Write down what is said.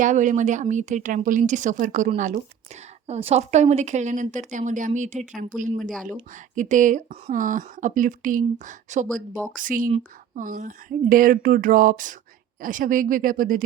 त्या वेळेमध्ये आम्ही इथे ट्रॅम्पोलिनची सफर करून आलो. सॉफ्ट टॉयमध्ये खेळल्यानंतर त्यामध्ये आम्ही इथे ट्रॅम्पोलिनमध्ये आलो. इथे अपलिफ्टिंग सोबत boxing, dare to drops अशा वेगवेगळ्या पद्धती.